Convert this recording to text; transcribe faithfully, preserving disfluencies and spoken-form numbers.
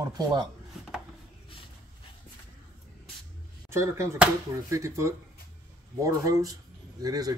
Want to pull out. Trailer comes equipped with a fifty foot water hose. It is a